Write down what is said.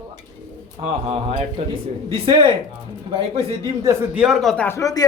হ্যাঁ হ্যাঁ হ্যাঁ, একটা দিছে। দিছে ভাই, কইছে ডিম দিছে, দেওয়ার কথা আসলে দিয়ে।